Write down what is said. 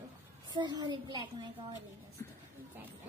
Sir, मला black नाही का ऑरेंज असतो.